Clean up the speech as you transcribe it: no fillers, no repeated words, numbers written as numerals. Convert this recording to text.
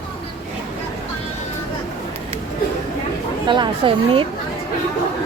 ตลาดเสริมมิตร